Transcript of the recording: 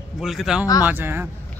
बोल के तो हम आ जाए हैं।